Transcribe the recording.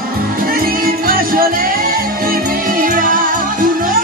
Li facioletti mia, tu non.